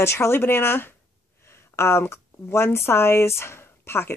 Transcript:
Charlie Banana one size pocket.